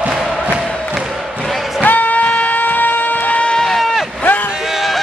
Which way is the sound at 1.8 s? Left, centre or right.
Left.